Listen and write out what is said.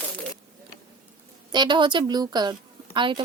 তো এটা হচ্ছে ব্লু কালার, আর এটা।